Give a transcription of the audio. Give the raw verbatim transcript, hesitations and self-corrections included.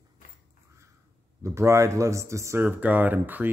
The bride loves to serve God and preach.